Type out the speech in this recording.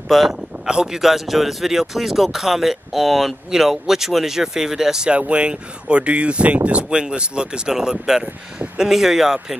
But I hope you guys enjoyed this video. Please go comment on, you know, which one is your favorite, the STI wing, or do you think this wingless look is going to look better? Let me hear your opinion.